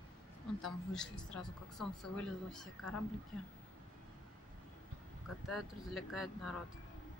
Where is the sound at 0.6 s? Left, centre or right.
Centre.